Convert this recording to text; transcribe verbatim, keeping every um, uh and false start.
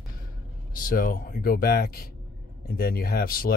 So you go back, and then you have select.